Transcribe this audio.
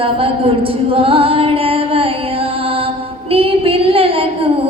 సమకూర్చువాడవయ్యా, నీ పిల్లలకు.